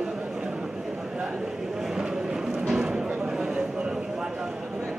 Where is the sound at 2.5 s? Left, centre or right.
Centre.